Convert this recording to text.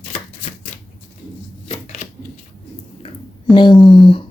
หนึ่ง